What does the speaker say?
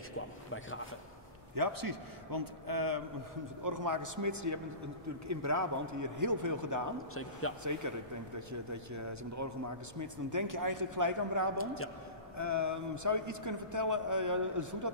Tegenkwam bij Graven. Ja, precies. Want orgelmaker Smits, die hebben natuurlijk in Brabant hier heel veel gedaan. Zeker, ja. Zeker, ik denk dat je als iemand orgelmaker Smits, dan denk je eigenlijk gelijk aan Brabant. Ja. Zou je iets kunnen vertellen hoe dat